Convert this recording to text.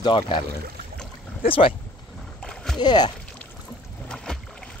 Dog paddling. This way. Yeah.